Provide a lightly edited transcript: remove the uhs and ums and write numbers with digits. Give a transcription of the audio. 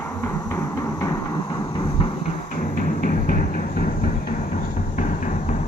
(no speech)